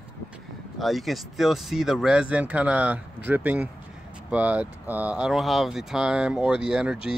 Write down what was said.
You can still see the resin kind of dripping, but I don't have the time or the energy.